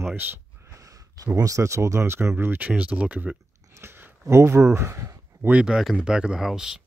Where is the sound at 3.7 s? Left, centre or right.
Right.